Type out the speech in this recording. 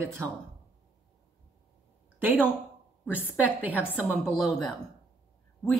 Gets home. They don't respect they have someone below them. We